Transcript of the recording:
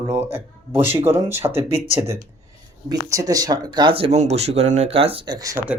হলো এক বশীকরণ, সাথে বিচ্ছেদের কাজ এবং বশীকরণের কাজ একসাথে।